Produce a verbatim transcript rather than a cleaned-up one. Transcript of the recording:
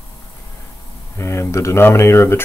And the denominator of the